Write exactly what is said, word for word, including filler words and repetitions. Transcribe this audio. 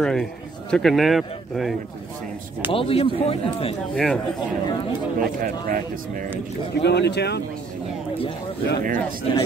I took a nap. I Went to the same school. All the important things. Yeah. You know, both had practice marriages. You going to town? Yeah. Parents.